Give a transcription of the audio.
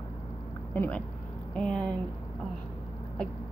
Anyway, and I